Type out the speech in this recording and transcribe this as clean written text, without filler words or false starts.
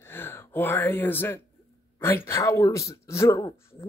Why isn't my powers, they're